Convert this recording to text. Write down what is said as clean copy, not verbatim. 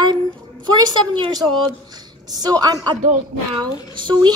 I'm 47 years old, so I'm adult now. So we